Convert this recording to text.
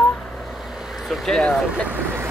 Sur quel?